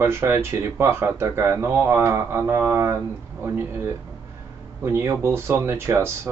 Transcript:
Большая черепаха такая, но она у нее был сонный час.